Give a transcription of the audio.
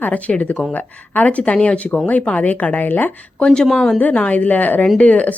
அரைச்சி எடுத்துக்கோங்க. அரைச்சி தனியாக வச்சுக்கோங்க. இப்போ அதே கடாயில் கொஞ்சமாக வந்து நான் இதில் 2